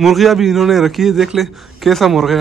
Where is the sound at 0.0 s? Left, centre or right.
Centre.